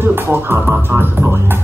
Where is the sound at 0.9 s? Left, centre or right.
Right.